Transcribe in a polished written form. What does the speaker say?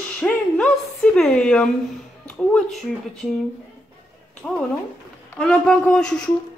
Chez Nocibé. Où es-tu, petit? Oh non. On n'a pas encore un chouchou.